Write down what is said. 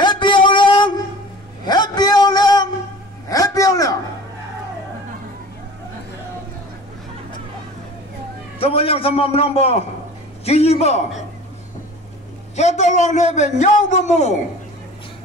Happy Aoleang! Happy Aoleang! Happy Aoleang! Tobo yang samam nangbo, chinyibo. Cheto long ne be nyao bo mo.